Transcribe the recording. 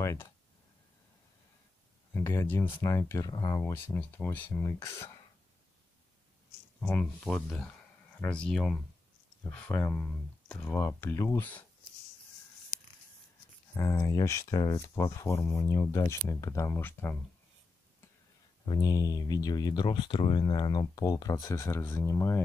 G1 Sniper A88X. Он под разъем FM2+. Я считаю эту платформу неудачной, потому что в ней видеоядро встроенное, оно пол процессора занимает.